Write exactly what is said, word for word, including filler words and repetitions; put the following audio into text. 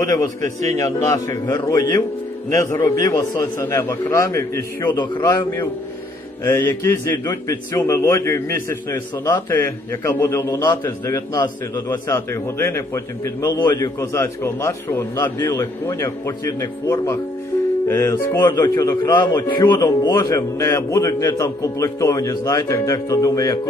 Буде Воскресіння наших героїв, не з гробів, а сонця неба храмів, і щодо храмів, які зійдуть під цю мелодію місячної сонати, яка буде лунати з дев'ятнадцятої до двадцятої години, потім під мелодію козацького маршу на білих конях, в похідних формах, з кожного чудохраму, чудом Божим, не будуть не там комплектовані, знаєте, як дехто думає,